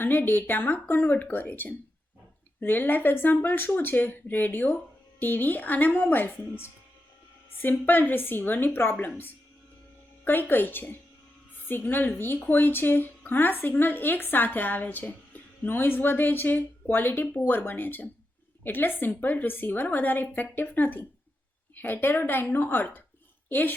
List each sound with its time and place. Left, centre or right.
0.0 s a woman's voice: left